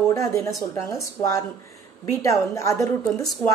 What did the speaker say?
அது என்ன சொல்கிறாங்க? ஸ்கொயர். பீட்டா வந்து அதர் ரூட் வந்து ஸ்கொயர்.